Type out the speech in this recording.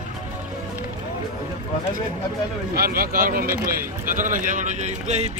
Ovandu va karombe kure. Katakana tja varo tjo imbwa hipi.